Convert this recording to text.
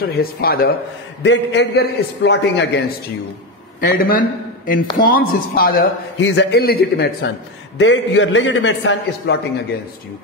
His father that Edgar is plotting against you. Edmund informs his father, he is an illegitimate son, that your legitimate son is plotting against you.